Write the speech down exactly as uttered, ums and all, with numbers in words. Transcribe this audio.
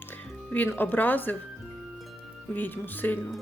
Він образив відьму сильно.